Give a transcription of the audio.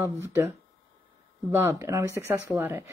Loved, and I was successful at it.